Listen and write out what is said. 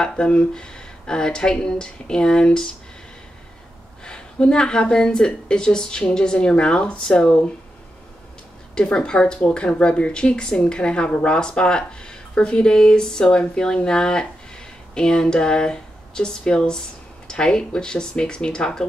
Got them tightened, and when that happens, it just changes in your mouth. So different parts will kind of rub your cheeks and kind of have a raw spot for a few days. So I'm feeling that, and just feels tight, which just makes me talk a